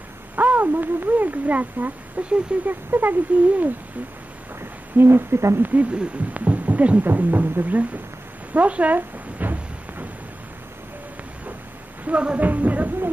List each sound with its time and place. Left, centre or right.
0.4 s speech: right
4.6 s speech: right
5.6 s speech: right
8.5 s a sound: right
12.0 s a woman's voice: right